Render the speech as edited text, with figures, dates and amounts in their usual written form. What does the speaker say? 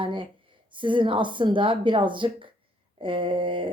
Yani sizin aslında birazcık